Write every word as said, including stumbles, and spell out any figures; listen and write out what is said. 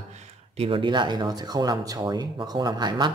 Thì nó đi lại thì nó sẽ không làm chói và không làm hại mắt.